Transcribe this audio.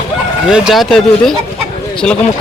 ఏ జాతి అది? ఇది చిలక.